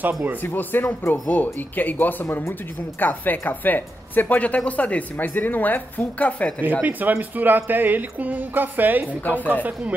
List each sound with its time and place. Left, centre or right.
0.4 s a woman's voice: left
6.8 s speech: right
9.2 s a woman's voice: left
9.5 s speech: right